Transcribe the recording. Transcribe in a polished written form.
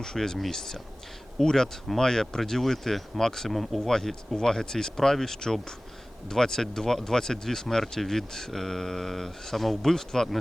Зрушує з місця. Уряд має приділити максимум уваги цій справі, щоб 22 смерті від самовбивства не